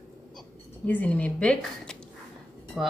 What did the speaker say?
Hizi nimebake kwa.